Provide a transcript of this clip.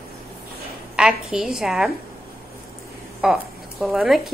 Aqui já. Ó, tô colando aqui.